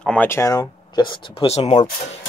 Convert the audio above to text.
on my channel, just to put some more